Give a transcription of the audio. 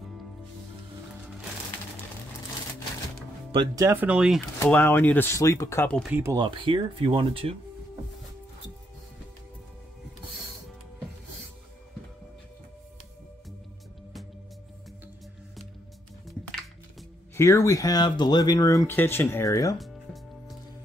But definitely allowing you to sleep a couple people up here if you wanted to. Here we have the living room kitchen area.